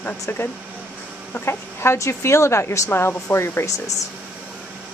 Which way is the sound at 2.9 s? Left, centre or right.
Left.